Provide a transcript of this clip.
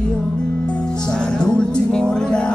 Sarà l'ultimo regalo.